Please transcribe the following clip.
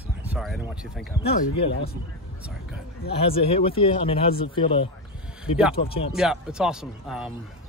Sorry, I didn't want you to think I was. No, you're good. Awesome. Sorry, go ahead. Has it hit with you? I mean, how does it feel to be Big 12 champs? Yeah, it's awesome.